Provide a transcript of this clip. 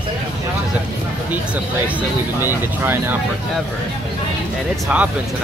which is a pizza place that we've been meaning to try now forever. And it's hopping tonight.